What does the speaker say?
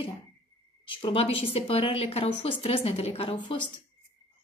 Și probabil și separările care au fost, trăsnetele care au fost.